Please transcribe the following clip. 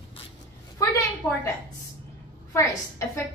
For the importance, first, effective.